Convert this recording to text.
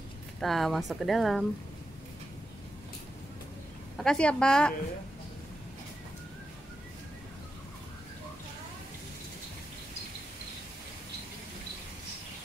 Kita masuk ke dalam. Makasih ya, Pak.